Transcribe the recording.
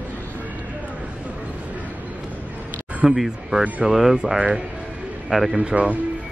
These bird pillows are out of control.